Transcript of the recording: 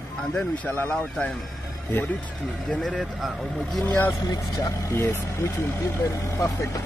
And then we shall allow time for it to generate a homogeneous mixture. Yes. Which will be very perfect.